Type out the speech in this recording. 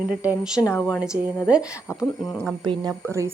Tension ആവുകയാണ് ചെയ്യുന്നത്. അപ്പം പിന്നെ.